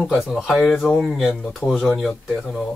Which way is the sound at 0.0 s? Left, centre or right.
Centre.